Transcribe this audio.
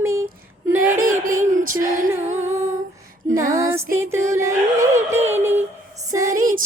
నడిపించును, నా స్థితులన్నిటినీ సరి.